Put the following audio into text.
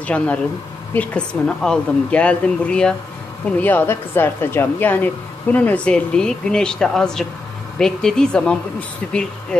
Patlıcanların bir kısmını aldım, geldim buraya. Bunu yağda kızartacağım. Yani bunun özelliği güneşte azıcık beklediği zaman bu üstü bir